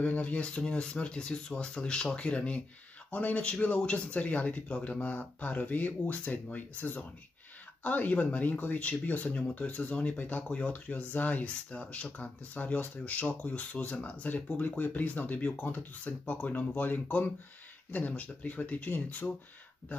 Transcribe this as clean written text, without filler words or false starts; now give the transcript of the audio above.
Objavljena vijest o njenoj smrti, svi su ostali šokirani. Ona je inače bila učesnica reality programa Parovi u sedmoj sezoni. A Ivan Marinković je bio sa njom u toj sezoni, pa je tako i otkrio zaista šokantne stvari, ostao u šoku i u suzama. Za Republiku je priznao da je bio u kontaktu sa pokojnom voljenkom i da ne može da prihvati činjenicu da